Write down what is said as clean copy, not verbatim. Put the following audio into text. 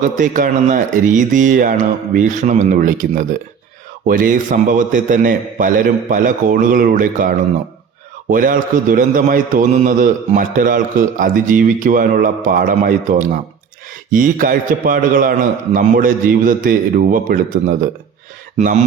ലോകത്തെ കാണുന്ന രീതിയെയാണ് വീക്ഷണമെന്ന് വിളിക്കുന്നത്. ഒരേ സംഭവത്തെ തന്നെ പലരും പല കോണുകളിലൂടെ കാണുന്നു. ഒരാൾക്ക് ദുരന്തമായി തോന്നുന്നത് മറ്റൊരാൾക്ക് അതിജീവിക്കുവാനുള്ള പാഠമായി തോന്നാം. ഈ കാഴ്ചപ്പാടുകളാണ് നമ്മുടെ ജീവിതത്തെ രൂപപ്പെടുത്തുന്നത്.